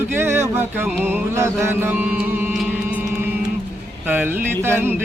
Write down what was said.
ఒక మూలధనం. తల్లి తండ్రి.